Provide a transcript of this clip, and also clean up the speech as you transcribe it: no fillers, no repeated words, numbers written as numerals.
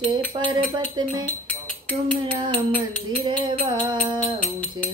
पर्वत में तुमरा मंदिरवा, ऊंचे।